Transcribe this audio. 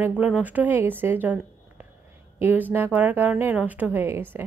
অনেকগুলো নষ্ট হয়ে গেছে, ইউজ না করার কারণে নষ্ট হয়ে গেছে।